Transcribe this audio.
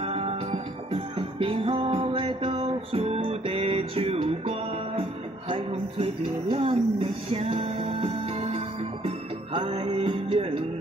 幸福的倒数在唱歌，海风吹着咱的声，海洋。